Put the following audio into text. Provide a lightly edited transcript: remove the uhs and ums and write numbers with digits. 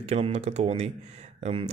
എന്നൊക്കെ തോന്നി.